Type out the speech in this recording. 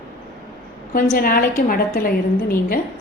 கொஞ்ச நாளைக்கு மடத்தில் இருந்து நீங்கள்